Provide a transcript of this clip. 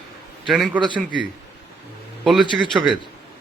Training করেছেন কি পল্লী চিকিৎসকের?